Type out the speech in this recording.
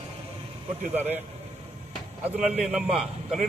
ಕೊಟ್ಟಿದ್ದಾರೆ. ಅದರಲ್ಲಿ ನಮ್ಮ ಕನ್ನಡ.